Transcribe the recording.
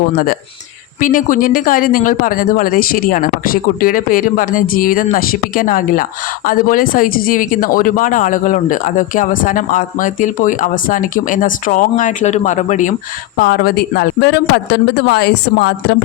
പോകുന്നത്. പിന്നെ കുഞ്ഞിന്റെ കാര്യം നിങ്ങൾ പറഞ്ഞത് വളരെ ശരിയാണ്. പക്ഷേ കുട്ടിയുടെ പേരും പറഞ്ഞ് ജീവിതം നശിപ്പിക്കാനാകില്ല. അതുപോലെ സഹിച്ച് ജീവിക്കുന്ന ഒരുപാട് ആളുകളുണ്ട്. അതൊക്കെ അവസാനം ആത്മഹത്യയിൽ പോയി അവസാനിക്കും എന്ന സ്ട്രോങ് ആയിട്ടുള്ളൊരു മറുപടിയും പാർവതി നൽകി. വെറും 19 വയസ്സ് മാത്രം.